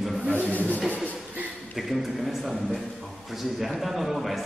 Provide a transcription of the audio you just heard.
나가지고 뜨끔뜨끔 했었는데 굳이 이제 한 단어로 말씀.